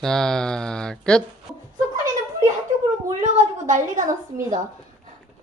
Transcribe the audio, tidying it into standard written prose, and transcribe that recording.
자, 끝. 석훈이는 불이 한쪽으로 몰려가지고 난리가 났습니다.